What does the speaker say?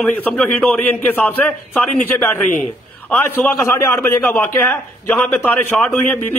समझो हीट हो रही है, इनके हिसाब से सारी नीचे बैठ रही हैं। आज सुबह का 8:30 बजे का वाकया है, जहां पे तारें शॉर्ट हुई हैं, बिजली।